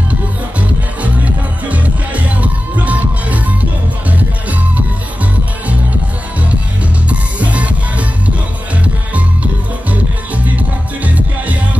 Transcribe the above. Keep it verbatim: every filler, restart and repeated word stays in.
Lift up your head, lift it up to the sky, yo. Rockabye, don't bother cry. Rockabye, don't bother cry. Lift up your head, lift it up to the sky, yo.